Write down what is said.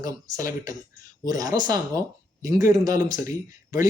செலவிட்டது. ஒரு அரசாங்கம் எங்கே இருந்தாலும் சரி, வெளி.